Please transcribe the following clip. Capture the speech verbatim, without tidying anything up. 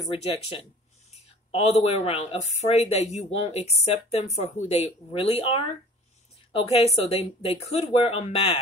Rejection all the way around, afraid that you won't accept them for who they really are. Okay, so they, they could wear a mask.